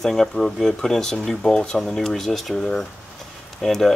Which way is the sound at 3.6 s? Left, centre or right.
Centre.